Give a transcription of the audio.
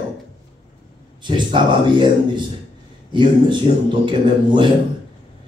Si estaba bien, dice, y hoy me siento que me muero.